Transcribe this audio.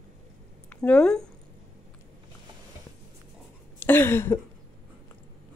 No?